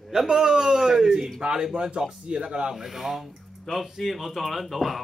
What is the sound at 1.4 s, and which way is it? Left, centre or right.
Speech, right.